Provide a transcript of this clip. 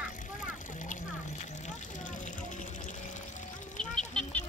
กุหลาบหมดเลยค่ะก็คืออันนี้น่าจะเป็นกุ